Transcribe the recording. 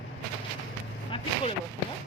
ঠিক করে বসো না।